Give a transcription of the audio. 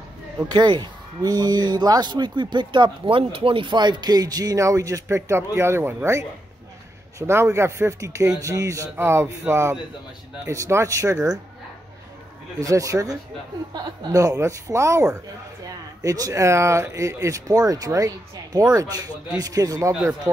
Okay, last week we picked up 125 kg. Now we just picked up the other one, right? So now we got 50 kgs of, it's not sugar. Is that sugar? No, that's flour. Yeah. It's porridge, right? Porridge. These kids love their porridge.